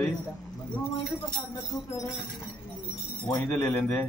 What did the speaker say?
वहीं से ले लेंगे।